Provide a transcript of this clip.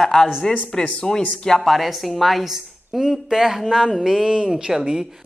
As expressões que aparecem mais internamente ali.